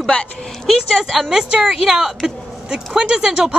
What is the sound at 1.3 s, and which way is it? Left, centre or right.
Speech, centre.